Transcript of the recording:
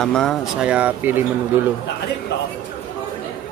Pertama saya pilih menu dulu.